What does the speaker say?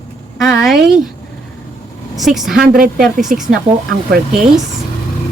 Ay 636 na po ang per case.